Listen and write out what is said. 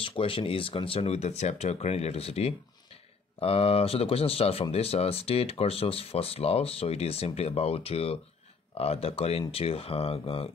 Question is concerned with the chapter current electricity. So the question starts from this: state Kirchhoff's first law. So it is simply about the current.